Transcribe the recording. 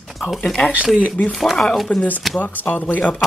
Oh, and actually, before I open this box all the way up, I